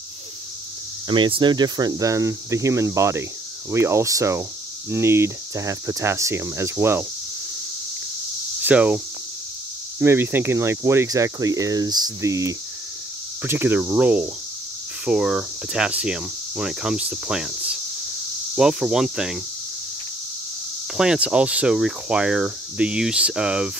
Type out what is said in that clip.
I mean, it's no different than the human body. We also need to have potassium as well. So you may be thinking, like, what exactly is the particular role for potassium when it comes to plants? Well, for one thing, plants also require the use of